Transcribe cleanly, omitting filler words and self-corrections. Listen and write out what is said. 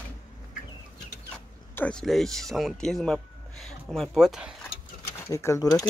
Uitați-le aici, s-au întins, nu mai pot de căldură.